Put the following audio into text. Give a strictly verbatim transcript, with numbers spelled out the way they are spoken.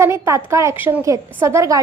तात्काळ ॲक्शन घेत सदर गाडी.